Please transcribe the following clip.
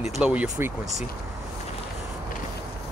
It lower your frequency.